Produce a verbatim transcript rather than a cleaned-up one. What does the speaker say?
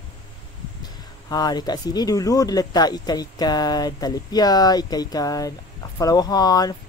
Ha, dekat sini dulu dia letak ikan-ikan tilapia, ikan-ikan flower horn.